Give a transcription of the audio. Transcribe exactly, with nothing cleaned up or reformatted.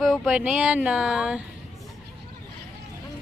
Banana.